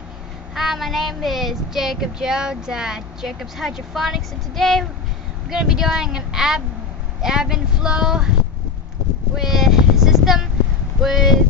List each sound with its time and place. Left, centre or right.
0.6 s child singing: centre
5.5 s speech: centre
9.4 s a sound: centre
11.0 s child singing: centre